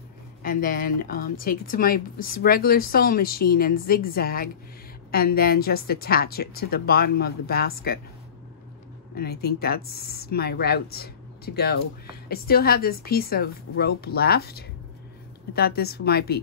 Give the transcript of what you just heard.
And then take it to my regular sewing machine and zigzag, and then just attach it to the bottom of the basket. And I think that's my route to go. I still have this piece of rope left. I thought this might be